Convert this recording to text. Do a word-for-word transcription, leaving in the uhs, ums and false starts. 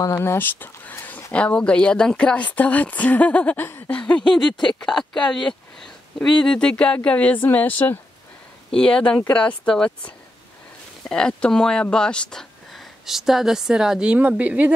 Na nešto. Evo ga, jedan krastavac. Vidite kakav je. Vidite kakav je smešan. Jedan krastavac. Eto moja bašta. Šta da se radi? Ima, videla